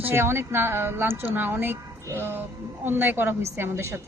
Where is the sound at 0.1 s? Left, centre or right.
Right.